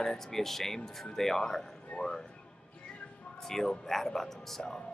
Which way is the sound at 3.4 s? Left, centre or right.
Centre.